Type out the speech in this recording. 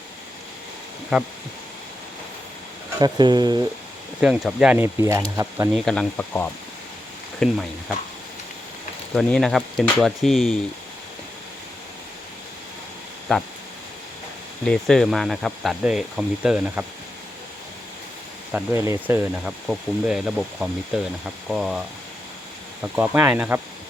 ครับ ก็คือเครื่องฉับหญ้าเนเปียนะครับ ตอนนี้กำลังประกอบ ขึ้นใหม่นะครับ ตัวนี้นะครับเป็นตัวที่ ตัด เลเซอร์มานะครับ ตัดด้วยคอมพิวเตอร์นะครับ ตัดด้วยเลเซอร์นะครับ ควบคุมด้วยระบบคอมพิวเตอร์นะครับ ก็ ประกอบง่ายนะครับ